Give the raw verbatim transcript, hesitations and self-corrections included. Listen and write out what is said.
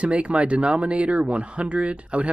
To make my denominator one hundred, I would have